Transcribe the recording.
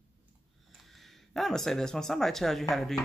Now I'm going to say this. When somebody tells you how to do